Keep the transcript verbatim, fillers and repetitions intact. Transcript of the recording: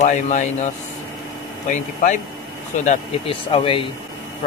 Y minus twenty-five so that it is away.